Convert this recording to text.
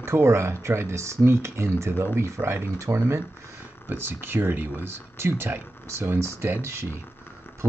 Korra tried to sneak into the leaf riding tournament, but security was too tight. So instead, she